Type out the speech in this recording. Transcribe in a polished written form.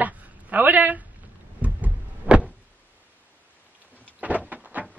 Hasta ahora.